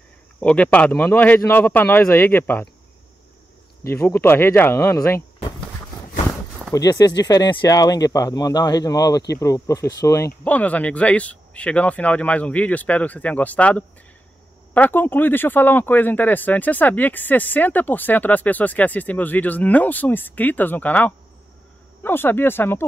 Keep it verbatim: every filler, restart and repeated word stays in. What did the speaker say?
Ô Guepardo, manda uma rede nova pra nós aí, Guepardo. Divulgo tua rede há anos, hein? Podia ser esse diferencial, hein, Guepardo? Mandar uma rede nova aqui pro professor, hein? Bom, meus amigos, é isso. Chegando ao final de mais um vídeo, espero que você tenha gostado. Para concluir, deixa eu falar uma coisa interessante. Você sabia que sessenta por cento das pessoas que assistem meus vídeos não são inscritas no canal? Não sabia, Simon? Por